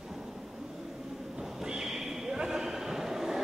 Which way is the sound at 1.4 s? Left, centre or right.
Centre.